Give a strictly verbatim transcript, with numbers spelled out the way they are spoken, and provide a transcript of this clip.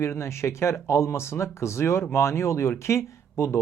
Birinden şeker almasına kızıyor, mani oluyor ki bu